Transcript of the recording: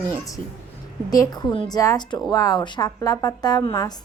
নিয়েছি। দেখুন, just wow, শাপলা পাতা মাছ।